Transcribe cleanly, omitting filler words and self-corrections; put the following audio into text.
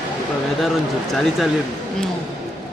Weather ಒಂಚೂರು ಚಳಿ ಚಳಿ ಉಂಟು.